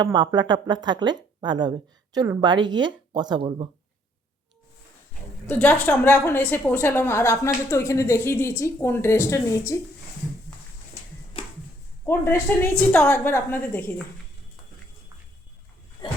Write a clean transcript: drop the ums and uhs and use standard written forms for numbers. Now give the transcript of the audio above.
মাপলা টাপলা থাকলে ভালো হবে। চলুন বাড়ি গিয়ে কথা বলবো। তো জাস্ট আমরা এখন এসে পৌঁছালাম, আর আপনাদের তো ওইখানে দেখিয়ে দিয়েছি কোন ড্রেসটা নিয়েছি, কোন ড্রেসটা নিয়েছি তাও একবার আপনাদের দেখিয়ে দিই।